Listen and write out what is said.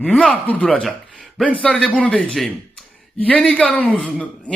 Nah durduracak. Ben sadece bunu diyeceğim. Yeni kanunumuz.